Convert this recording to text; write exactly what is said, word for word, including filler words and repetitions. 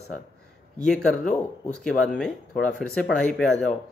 साथ। ये कर लो, उसके बाद में थोड़ा फिर से पढ़ाई पे आ जाओ।